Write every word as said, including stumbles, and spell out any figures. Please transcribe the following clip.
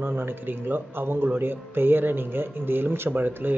நினைக்கிறீங்களோ அவங்களுடைய பெயரை நீங்கள் இந்த எலுமிச்சம்பழத்தில்.